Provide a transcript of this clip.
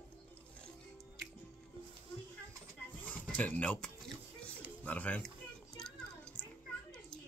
Nope. Not a fan.